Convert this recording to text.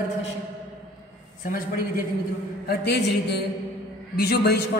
થશે. સમજ પડી, વિદ્યાર્થી મિત્રો? હવે તે જ રીતે બીજો બહિષ્કોણ.